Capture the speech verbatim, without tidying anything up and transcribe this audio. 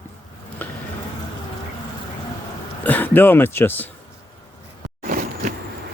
Devam edeceğiz.